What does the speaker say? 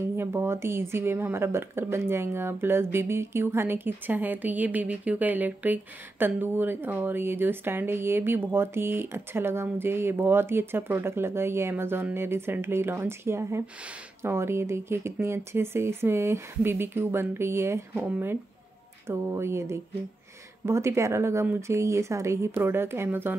है, बहुत ही easy way में हमारा बर्गर बन जाएगा। प्लस BBQ खाने की इच्छा है तो ये BBQ का इलेक्ट्रिक तंदूर और ये जो स्टैंड है ये भी बहुत ही अच्छा लगा मुझे, ये बहुत ही अच्छा प्रोडक्ट लगा। ये अमेज़ोन ने रिसेंटली लॉन्च किया है। और ये देखिए कितनी अच्छे से इसमें BBQ बन रही है होममेड। तो ये देखिए बहुत ही प्यारा लगा मुझे ये सारे ही प्रोडक्ट अमेज़ोन।